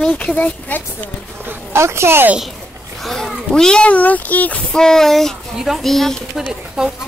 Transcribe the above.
Could I? Okay. We are looking for You don't have to put it close.